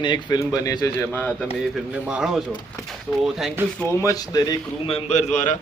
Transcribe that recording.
એક ફિલ્મ બને છે જેમાં તમે એ ફિલ્મને માણો છો. તો thank you so much દરેક ક્રૂ મેમ્બર દ્વારા.